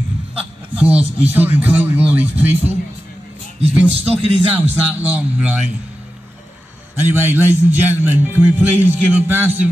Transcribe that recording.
Thought he couldn't cope with all these people. He's been stuck in his house that long, right? Anyway, ladies and gentlemen, can we please give a massive